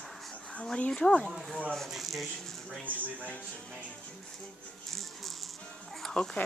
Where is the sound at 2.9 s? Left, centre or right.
Right.